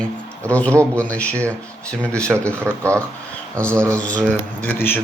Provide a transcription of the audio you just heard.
Розроблений ще в 70-х роках, а зараз вже 2000.